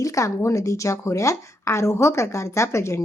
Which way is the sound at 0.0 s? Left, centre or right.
Left.